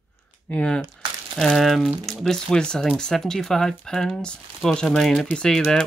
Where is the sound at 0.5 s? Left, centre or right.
Centre.